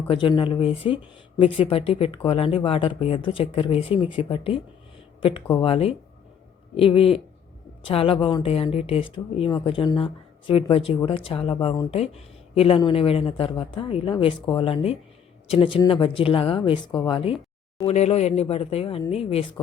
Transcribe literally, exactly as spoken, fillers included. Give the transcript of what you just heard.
మొక్కజొన్నలు వేసి మిక్సీ పట్టి పెట్టుకోవాలండి. వాటర్ పోయొద్దు, చక్కెర వేసి మిక్సీ పట్టి పెట్టుకోవాలి. ఇవి చాలా బాగుంటాయండి టేస్ట్. ఈ మొక్కజొన్న స్వీట్ బజ్జీ కూడా చాలా బాగుంటాయి. ఇలా నూనె వేడిన తర్వాత ఇలా వేసుకోవాలండి. చిన్న చిన్న బజ్జీలాగా వేసుకోవాలి. నూనెలో ఎన్ని పడతాయో అన్నీ వేసుకోవాలి.